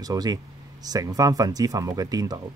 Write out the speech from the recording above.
數先，乘翻分子分母嘅顛倒。